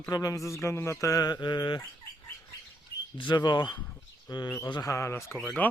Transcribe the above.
Problem ze względu na te drzewo orzecha laskowego.